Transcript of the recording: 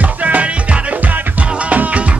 Dirty down to Taj Mahal.